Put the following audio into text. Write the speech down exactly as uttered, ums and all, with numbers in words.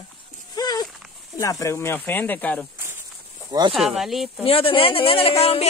La me ofende, Caro. Cabalito. Mira, nene, nene, le quedaron bien.